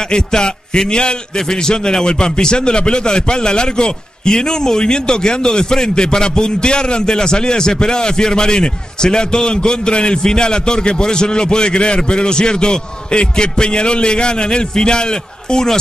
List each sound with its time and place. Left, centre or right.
0.1 s a man's voice: left